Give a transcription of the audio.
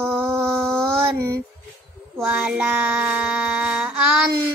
Wala.